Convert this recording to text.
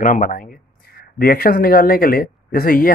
बनाएंगे। रिएक्शंस निकालने के लिए जैसे ये।